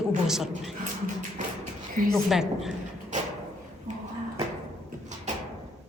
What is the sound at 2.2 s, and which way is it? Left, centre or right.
Speech, centre.